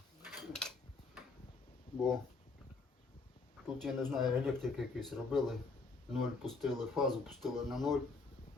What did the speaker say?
Бо тут, я не знаю, електрики якісь робили. Ноль пустили фазу, пустили на ноль.